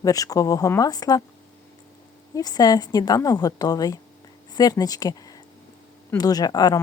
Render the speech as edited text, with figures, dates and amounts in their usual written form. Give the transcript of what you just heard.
Вершкового масла. І все, сніданок готовий. Сирнички дуже ароматні.